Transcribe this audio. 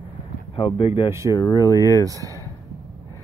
How big that shit really is.